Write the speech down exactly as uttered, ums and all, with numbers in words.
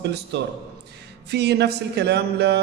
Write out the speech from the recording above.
بال store. في نفس الكلام.